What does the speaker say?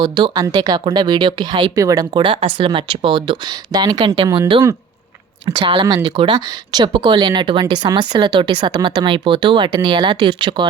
అంతేకాకుండా వీడియోకి హైప్ ఇవ్వడం కూడా అసలు మర్చిపోవద్దు. దానికంటే ముందు చాలామంది కూడా చెప్పుకోలేనటువంటి సమస్యలతోటి సతమతమైపోతూ వాటిని ఎలా తీర్చుకోవాలి.